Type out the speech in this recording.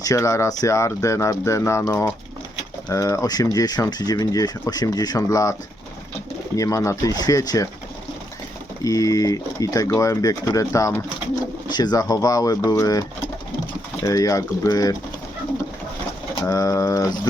Rasy Arden, Ardena, no 80 czy 90, 80 lat nie ma na tym świecie. I te gołębie, które tam się zachowały, były jakby z